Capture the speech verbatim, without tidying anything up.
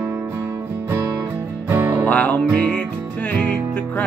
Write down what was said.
Allow me to take the crown.